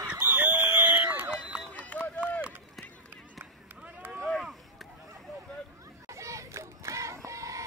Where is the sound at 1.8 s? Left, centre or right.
Centre.